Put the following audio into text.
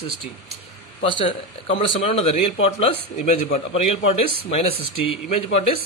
60. First complex number, the real part plus image part. அப்போ real part is minus 60, image part is.